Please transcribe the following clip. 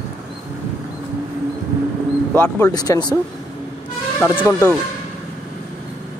Walkable distance నడుచుకుంటూ.